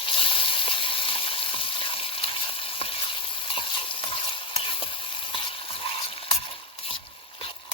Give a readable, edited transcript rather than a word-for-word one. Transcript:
(no speech)